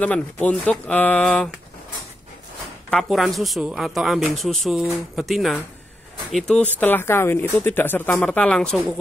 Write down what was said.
Teman, untuk kapuran susu atau ambing susu betina itu setelah kawin itu tidak serta-merta langsung.